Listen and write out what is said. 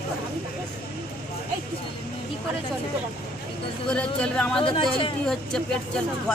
কি করে চলবে? করে চলবে? আমাদের তো এইটি হচ্ছে পেট চলবে।